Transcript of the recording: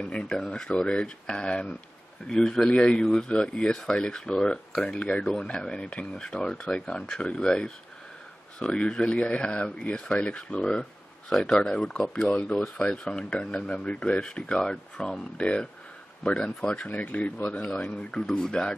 Internal storage, and usually I use the ES File Explorer. Currently I don't have anything installed, so I can't show you guys. So usually I have ES File Explorer, so I thought I would copy all those files from internal memory to SD card from there, but unfortunately it wasn't allowing me to do that.